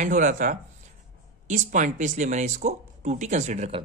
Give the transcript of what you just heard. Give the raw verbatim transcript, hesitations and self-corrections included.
हो रहा था इस पॉइंट पे, इसलिए मैंने इसको to T consider कर।